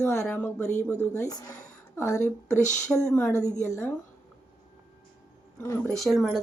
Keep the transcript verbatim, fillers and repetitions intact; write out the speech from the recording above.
ಆರಾಮಾಗಿ ಬರೀಬೋದು ಗೈಸ್. ಆದರೆ ಬ್ರಷಲ್ಲಿ ಮಾಡೋದಿದೆಯಲ್ಲ, ಬ್ರಷಲ್ಲಿ ಮಾಡೋದು.